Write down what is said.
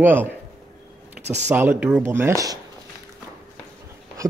Well, it's a solid, durable mesh. Hook.